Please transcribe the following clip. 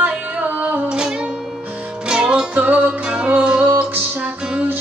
よ。もっと顔をくしゃく。